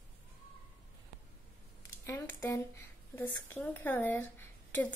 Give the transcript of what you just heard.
And then the skin color to